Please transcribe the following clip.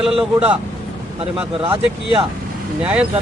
కూడా మరి మాకు రాజకీయ న్యాయం.